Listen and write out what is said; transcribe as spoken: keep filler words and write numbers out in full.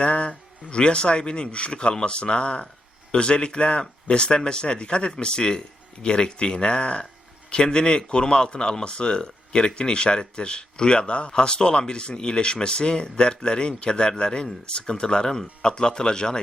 Rüya sahibinin güçlü kalmasına, özellikle beslenmesine dikkat etmesi gerektiğine, kendini koruma altına alması gerektiğini işarettir. Rüyada hasta olan birisinin iyileşmesi, dertlerin, kederlerin, sıkıntıların atlatılacağına.